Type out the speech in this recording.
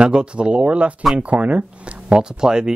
Now go to the lower left-hand corner, multiply the